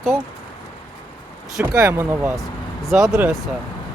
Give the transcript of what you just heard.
Авто. Чекаємо на вас за адресою.